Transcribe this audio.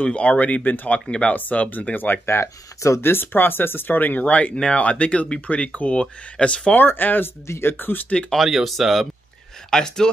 We've already been talking about subs and things like that. So this process is starting right now. I think it'll be pretty cool. As far as the acoustic audio sub, I still